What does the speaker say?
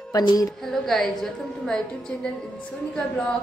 Paneer. Hello guys, welcome to my YouTube channel in Sonika blog.